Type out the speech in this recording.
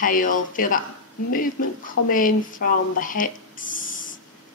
Feel that movement coming from the hips.